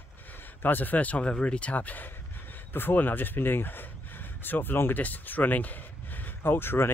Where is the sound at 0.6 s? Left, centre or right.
Left.